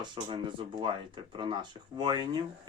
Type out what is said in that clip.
Що ви не забуваєте про наших воїнів.